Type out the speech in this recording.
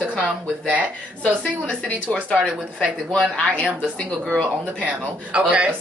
To come with that. So Single in the City tour started with the fact that, one, I am the single girl on the panel of